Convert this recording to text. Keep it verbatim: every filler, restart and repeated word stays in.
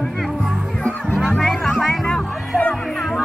ต่อไปต่อไปแล้ว